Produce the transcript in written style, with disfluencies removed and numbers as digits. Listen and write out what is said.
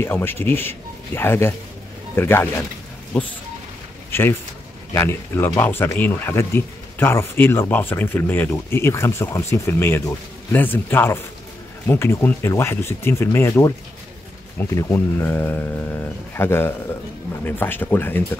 أو ما اشتريش، دي حاجة ترجع لي أنا. بص شايف يعني ال 74 والحاجات دي، تعرف إيه ال 74% دول، إيه ال 55% دول، لازم تعرف. ممكن يكون ال 61% دول ممكن يكون حاجة ما ينفعش تاكلها انت.